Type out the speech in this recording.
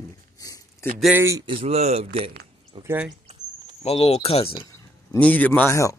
Today is love day, okay? My little cousin needed my help.